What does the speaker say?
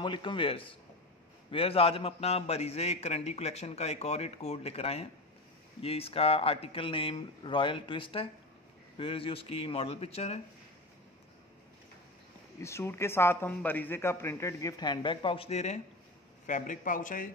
अस्सलाम व्यूअर्स, आज हम अपना बरीज़े करंडी कलेक्शन का एक और हिट कोड लेकर आए हैं। ये इसका article name royal twist है। व्यूअर्स, ये उसकी मॉडल पिक्चर है। इस सूट के साथ हम बरीज़े का printed gift handbag pouch दे रहे हैं, फैब्रिक पाउच है।